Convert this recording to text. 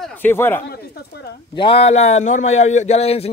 Sí, fuera. Ya la Norma ya les enseñó.